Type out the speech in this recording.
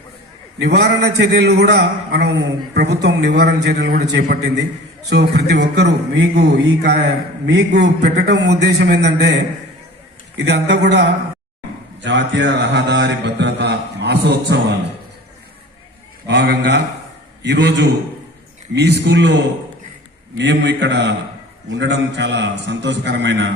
నివారణ చర్యలు కూడా మనం ప్రభుత్వం నివారణ చర్యలు కూడా చేపట్టింది. సో ప్రతి ఒక్కరూ మీకు పెట్టడం ఉద్దేశం ఏంటంటే ఇది అంతా కూడా జాతీయ రహదారి భద్రత మాసోత్సవాలు భాగంగా ఈరోజు మీ స్కూల్లో మేము ఇక్కడ ఉండడం చాలా సంతోషకరమైన.